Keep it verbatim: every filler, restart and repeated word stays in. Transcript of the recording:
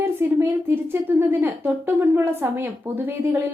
സിനിമയിൽ തിരിച്ചെത്തുന്നതിന് തൊട്ടുമുൻപുള്ള സമയം പൊതുവേദികളിൽ.